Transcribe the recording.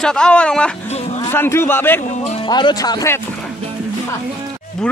Chak awa ong·a. Santu babek aro cha·pret.